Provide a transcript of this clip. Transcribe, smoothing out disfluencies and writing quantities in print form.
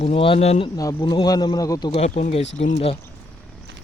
Nabunuhan naman ako to gahapon guys, segunda.